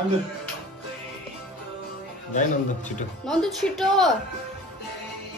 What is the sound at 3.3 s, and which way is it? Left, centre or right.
Speech, centre.